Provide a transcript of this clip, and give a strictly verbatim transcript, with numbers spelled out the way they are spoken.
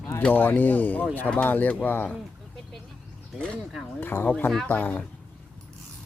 ยอนี่ชาวบ้านเรียกว่า เท้าพันตา